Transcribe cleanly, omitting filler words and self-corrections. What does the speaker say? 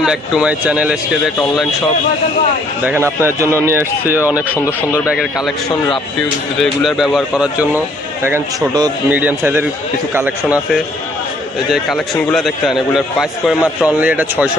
Back to my channel SK online shop. দেখেন, আপনাদের জন্য নিয়ে এসেছি অনেক সুন্দর সুন্দর ব্যাগের collection, rough use regular ব্যবহার করার জন্য। দেখেন, ছোট মিডিয়াম সাইজের কিছু কালেকশন আছে। এই যে কালেকশনগুলো দেখতে পারেন, এগুলোর প্রাইস পড়ে মাত্র অনলি এটা 600।